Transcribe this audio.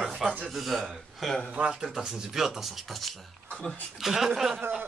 Алтаач. Куралтер дагсан чи би одоо бас алтаачлаа.